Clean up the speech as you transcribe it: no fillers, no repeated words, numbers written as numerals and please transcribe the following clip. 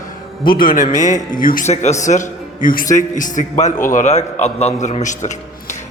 Bu dönemi yüksek asır, yüksek istikbal olarak adlandırmıştır.